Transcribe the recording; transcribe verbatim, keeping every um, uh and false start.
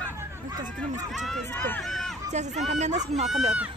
Ay, casi que no me escucha, qué desespero. Ya se están cambiando, así que me voy a cambiar acá.